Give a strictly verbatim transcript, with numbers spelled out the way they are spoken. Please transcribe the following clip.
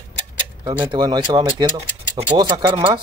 Realmente, bueno, ahí se va metiendo. Lo puedo sacar más.